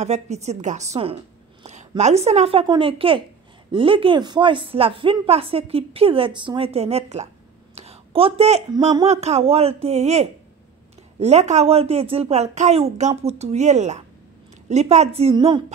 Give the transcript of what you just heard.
Avèk pitit gason l. Marisena fè konnen ke li gen voice l ap vin pase ki pi rèd sou entènèt la. Kote manman Carole te ye lè Carole te di l pral kay ougan pou touye l la? Li pa di non.